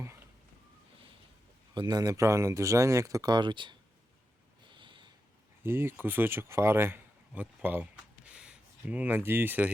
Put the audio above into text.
Одне неправильне движення, як то кажуть. І кусочок фари відпав. Ну, надіюся,